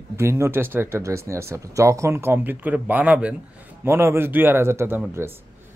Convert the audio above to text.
ভিন্ন টেস্টের একটা ড্রেস নিয়ে আসছে। আপনি যখন কমপ্লিট করে বানাবেন মনে হবে যে 2-2.5 হাজার টাকা দামের ড্রেস।